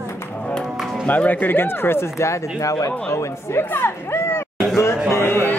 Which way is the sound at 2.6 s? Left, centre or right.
Left.